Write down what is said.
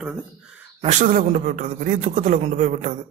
விட்டுறது, நஷ்டத்தில் கொண்டு போய் விட்டுறது, பெரிய துக்கத்தில் கொண்டு போய் விட்டுறது.